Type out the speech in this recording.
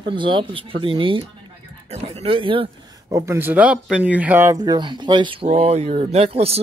Opens up, it's pretty neat. If I can do it here. Opens it up, and you have your place for all your necklaces.